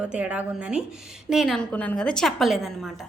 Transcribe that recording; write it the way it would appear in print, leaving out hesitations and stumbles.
తేడాగా ఉందని నేను అనుకున్నాను కదా, చెప్పలేదన్నమాట.